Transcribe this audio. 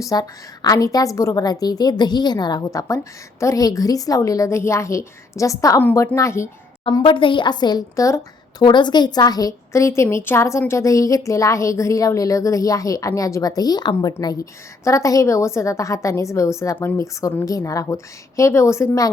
आणि त्याचबरोबर आता इथे दही घेणार आहोत आपण. तर हे घरीच लावलेलं दही आहे, जास्त आंबट नाही. आंबट दही असेल तर थोडंच घ्यायचं आहे. तर इथे मी 4 चमचा दही घेतलेला आहे, घरी लावलेलं दही आहे आणि अजिबातही आंबट नाही. तर आता हे व्यवस्थित आता हातानेच व्यवस्थित आपण मिक्स करून घेणार आहोत. हे व्यवस्थित.